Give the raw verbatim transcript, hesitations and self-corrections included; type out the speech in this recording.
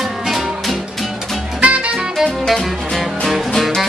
(no speech)